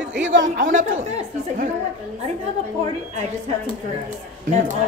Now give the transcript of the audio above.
He gonna own up to it. He said, you know what? I didn't have a party. I just had some drinks. That's all.